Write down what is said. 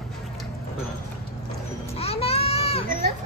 Mama.